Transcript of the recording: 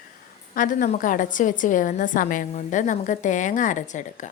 അത് നമുക്ക് അടച്ച് വെച്ച് വേവുന്ന സമയം കൊണ്ട് നമുക്ക് തേങ്ങ അരച്ചെടുക്കാം.